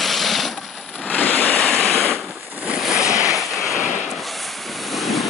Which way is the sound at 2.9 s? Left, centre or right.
Right.